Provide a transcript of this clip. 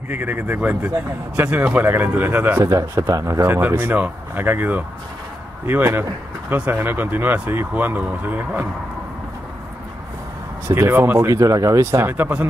¿Qué querés que te cuente? Ya se me fue la calentura, ya está. Ya está, nos Ya terminó, acá quedó. Y bueno, cosas de no continuar, seguir jugando como se viene jugando. ¿Se te fue un poquito la cabeza? Se me está pasando.